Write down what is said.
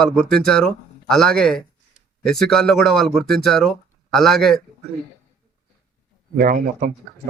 వాళ్ళు గుర్తించారు. అలాగే ఎస్సీ కాలనీలో కూడా వాళ్ళు గుర్తించారు. అలాగే గ్రామం మొత్తం.